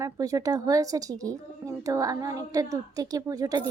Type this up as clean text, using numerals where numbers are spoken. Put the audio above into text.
আমার পুজোটা হয়েছে ঠিকই, কিন্তু আমি অনেকটা দূর থেকে পুজোটা।